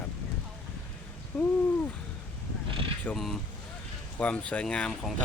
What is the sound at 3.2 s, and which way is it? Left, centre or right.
Speech, centre.